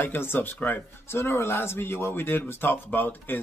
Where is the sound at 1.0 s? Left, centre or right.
Left.